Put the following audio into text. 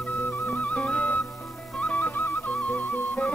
(no speech)